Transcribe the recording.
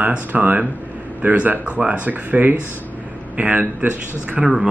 Last time. There's that classic face, and this just kind of